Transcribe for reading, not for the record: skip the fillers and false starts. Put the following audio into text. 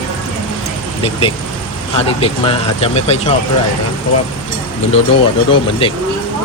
เด็กๆ พาเด็กๆมาอาจจะไม่ค่อยชอบเท่าไหร่นะ เพราะว่าเหมือนโดโด้อะโดโด้เหมือนเด็ก